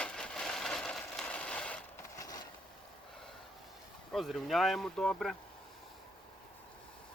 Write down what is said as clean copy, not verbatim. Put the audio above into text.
Розрівняємо добре.